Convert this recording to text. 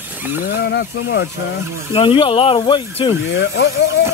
No, not so much, huh? No, you got a lot of weight too. Yeah. Oh.